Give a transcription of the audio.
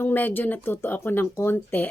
Nung medyo natuto ako ng konti,